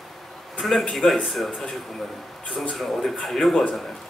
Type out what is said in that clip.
Plan B가 있어요. 사실 보면 주성철은 어딜 가려고 하잖아요.